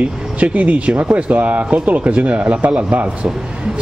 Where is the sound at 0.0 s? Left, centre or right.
Right.